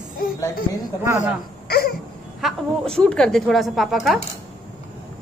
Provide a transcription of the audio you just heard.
Blackmail करूँगा। हाँ हाँ हाँ, वो शूट कर दे थोड़ा सा पापा का।